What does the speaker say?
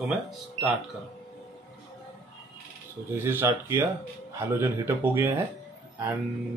तो मैं स्टार्ट करा। सो जैसे स्टार्ट किया, halogen heat up हो गया है एंड।